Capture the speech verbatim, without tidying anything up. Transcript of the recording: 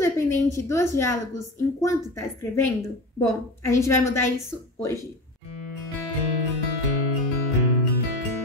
Dependente dos diálogos enquanto está escrevendo? Bom, a gente vai mudar isso hoje.